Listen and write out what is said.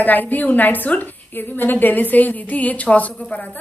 लगाई भी हूँ नाइट सूट, ये भी मैंने दिल्ली से ही ली थी, ये 600 का पड़ा था।